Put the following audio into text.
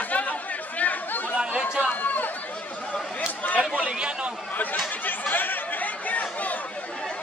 Por la derecha, el boliviano.